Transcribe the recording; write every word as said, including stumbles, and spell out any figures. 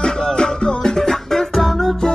Sağ ol.